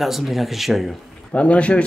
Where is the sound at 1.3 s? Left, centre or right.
Left.